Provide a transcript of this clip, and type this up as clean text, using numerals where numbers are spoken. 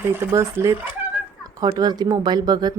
तर इथं बसलेत खॉटवरती मोबाईल बघत.